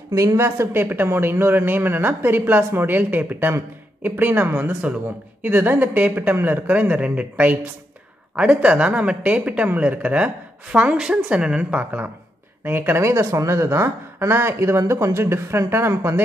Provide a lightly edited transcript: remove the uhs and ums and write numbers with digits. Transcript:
இந்த இன்வாசிவ் டேபிட்டமோட இன்னொரு நேம் என்னென்னா பெரிபிளாஸ்மோடியல் டேபிட்டம் இப்படி நம்ம வந்து சொல்லுவோம். இதுதான் இந்த டேபிட்டமில் இருக்கிற இந்த ரெண்டு டைப்ஸ். அடுத்ததான் நம்ம டேபிட்டமில் இருக்கிற ஃபங்க்ஷன்ஸ் என்னென்னு பார்க்கலாம். நான் ஏற்கனவே இதை சொன்னது தான், ஆனால் இது வந்து கொஞ்சம் டிஃப்ரெண்ட்டாக நமக்கு வந்து